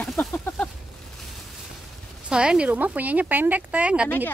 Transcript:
Soalnya di rumah punyanya pendek teh, nggak tinggi.